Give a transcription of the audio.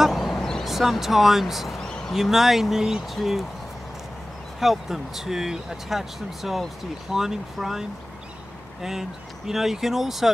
Sometimes you may need to help them to attach themselves to your climbing frame, and you know, you can also